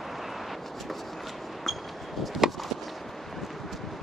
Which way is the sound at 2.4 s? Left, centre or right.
Centre.